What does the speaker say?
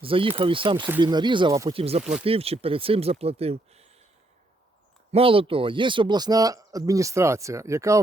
Заїхав і сам собі нарізав, а потім заплатив чи перед цим заплатив. Мало того, є обласна адміністрація, яка